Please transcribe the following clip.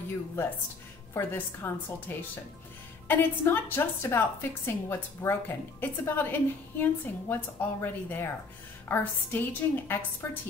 You list for this consultation. And it's not just about fixing what's broken, it's about enhancing what's already there. Our staging expertise.